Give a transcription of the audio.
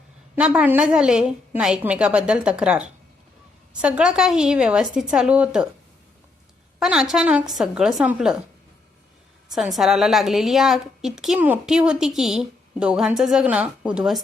ना भांडणं झाले, ना एकमेकाबद्दल तक्रार. सगळं काही व्यवस्थित चालू होतं. पण अचानक सगळं संपलं. संसाराला लागलेली आग इतकी मोठी होती की दोघांचं जगणं उद्ध्वस्त.